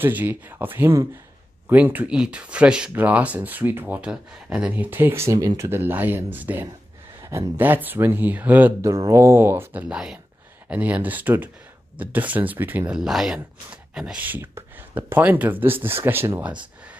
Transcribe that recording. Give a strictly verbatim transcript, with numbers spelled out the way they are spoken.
Of him going to eat fresh grass and sweet water, and then he takes him into the lion's den. And that's when he heard the roar of the lion, and he understood the difference between a lion and a sheep. The point of this discussion was